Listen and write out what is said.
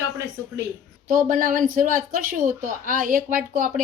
આપણે સુખડી તો બનાવવાની શરૂઆત કરશું. તો આ એક વાટકો આપણે.